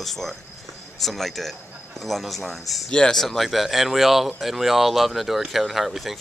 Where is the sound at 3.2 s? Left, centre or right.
Centre.